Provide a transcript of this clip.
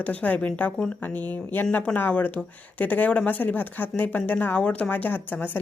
Soybean टाकून आणि यांना पण आवडतो. ते तर काही एवढा मसाले भात खात नाही, पण त्यांना आवडतो माझ्या हातचा मसाले.